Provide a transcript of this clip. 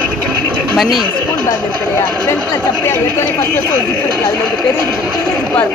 மன்னி school bag இருக்கு இல்லையா, ஃப்ரண்ட்ல சப்பையா ஏற்கனவே ஃபர்ஸ்ட் ஃபர்ஸ்ட் ஒரு ஜிப் இருக்கு, அதுல ஒரு பெரிய ஜிப்பு, சின்ன ஜிப்பா இருக்கும்.